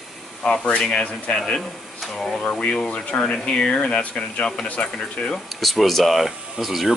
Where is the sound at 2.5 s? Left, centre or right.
Left.